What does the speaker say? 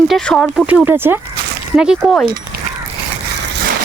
তিনটে সরপুঁটি উঠেছে নাকি কই?